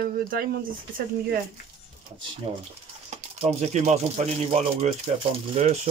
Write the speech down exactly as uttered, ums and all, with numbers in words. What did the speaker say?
Diamond is é de mulher. Senhora. Estamos aqui mais um paninho igual ao outro, que é pão de louça.